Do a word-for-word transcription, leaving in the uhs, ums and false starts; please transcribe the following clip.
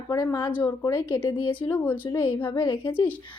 তারপরে মা জোর করেই কেটে দিয়েছিল, বলছিল এইভাবে রেখেছিস।